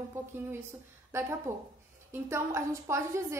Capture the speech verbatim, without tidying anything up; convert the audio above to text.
Um pouquinho isso daqui a pouco. Então, a gente pode dizer